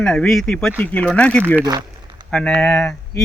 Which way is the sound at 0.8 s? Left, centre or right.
Left.